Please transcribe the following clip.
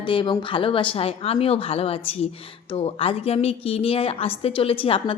এবং ভালোবাসায় আমিও ভালো আছি। তো আজকে আমি কী নিয়ে আসতে চলেছি আপনাদের।